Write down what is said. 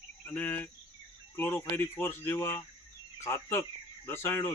અને ક્લોરોફાયરીફોર્સ જેવા ઘાતક રસાયણો.